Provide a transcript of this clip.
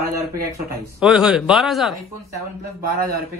12,000 रुपए का 128। ओए होए, 12,000। आईफोन 7 प्लस 12,000 रुपए।